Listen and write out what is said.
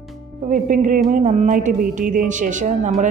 whipping cream നന്നായിട്ട് beat ചെയ്തതിന് ശേഷം നമ്മൾ